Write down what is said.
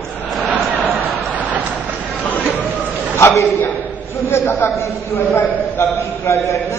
Habis dia. So dia kata BCY, tapi kerajaan.